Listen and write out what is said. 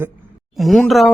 மூன்றாவது.